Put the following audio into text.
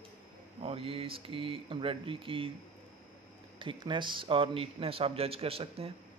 और ये इसकी एम्ब्रॉयडरी की थिकनेस और नीटनेस आप जज कर सकते हैं।